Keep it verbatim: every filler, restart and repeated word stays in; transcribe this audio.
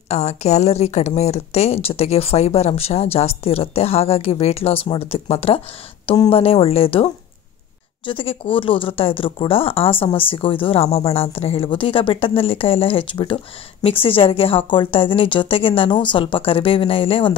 Calorie ಕಡಿಮೆ ಇರುತ್ತೆ, ಜೊತೆಗೆ ಫೈಬರ್ ಅಂಶ ಜಾಸ್ತಿ ಇರುತ್ತೆ. ಹಾಗಾಗಿ ವೆಯ್ಟ್ ಲಾಸ್ ಮಾಡೋದಕ್ಕೆ ಮಾತ್ರ ತುಂಬಾ ಒಳ್ಳೆಯದು. ಜೊತೆಗೆ ಕೂದಲು ಉದುರ್ತಾ ಇದ್ರೂ ಕೂಡ ಆ ಸಮಸ್ಯೆಗೂ ಇದು ರಾಮಬಾಣ ಅಂತಲೇ ಹೇಳ್ಬೋದು. ಈಗ ಬೆಟ್ಟದ ನೆಲ್ಲಿಕಾಯಿ ಎಲ್ಲ ಹೆಚ್ಚಿಬಿಟ್ಟು ಮಿಕ್ಸಿ ಜಾರಿಗೆ ಹಾಕ್ಕೊಳ್ತಾ ಇದ್ದೀನಿ. ಜೊತೆಗೆ ನಾನು ಸ್ವಲ್ಪ ಕರಿಬೇವಿನ ಎಲೆ, ಒಂದು